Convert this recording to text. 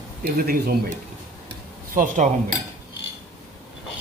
Everything is homemade. সসটা homemade.